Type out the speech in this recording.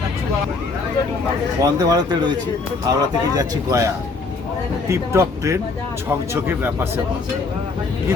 বন্দে ভারতে রয়েছি, হাওড়া থেকে যাচ্ছি গয়া। টিপটপ ট্রেন, ঝকঝকে ব্যাপার স্যাপার।